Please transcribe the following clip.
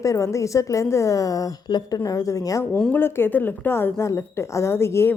பேர் வந்து இசட்லேருந்து லெஃப்ட்டுன்னு எழுதுவீங்க. உங்களுக்கு எது லெஃப்ட்டோ அதுதான் லெஃப்ட்டு. அதாவது ஏ.